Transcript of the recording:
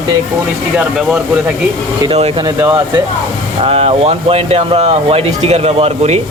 কোন স্টিকার ব্যবহার করে থাকি সেটাও এখানে দেওয়া আছে। 1 পয়েন্টে আমরা হোয়াইট স্টিকার ব্যবহার করি।